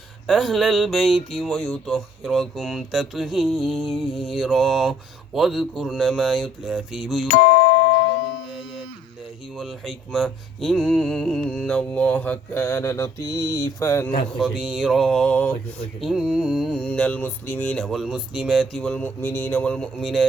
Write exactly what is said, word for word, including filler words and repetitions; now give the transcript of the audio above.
أهل البيت ويطهركم تطهيرا. واذكرن ما يتلى في بيوتكن من آيات الله والحكمة إن الله كان لطيفا خبيرا. إن المسلمين والمسلمات والمؤمنين والمؤمنات.